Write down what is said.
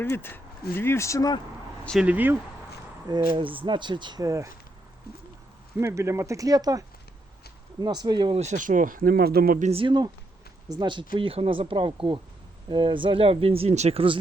Привіт, Львівщина чи Львів. Значить, ми біля мотоциклета. У нас виявилося, що нема вдома бензину. Значить, поїхав на заправку, заляв бензинчик, розлив.